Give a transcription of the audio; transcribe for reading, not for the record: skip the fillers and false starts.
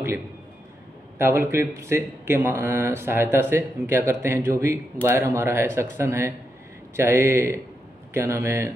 Clip. Towel clip से के सहायता से हम क्या करते हैं, जो भी वायर हमारा है, सक्शन है, चाहे क्या नाम है।